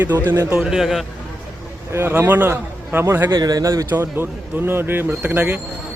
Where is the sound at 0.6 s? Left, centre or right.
Centre.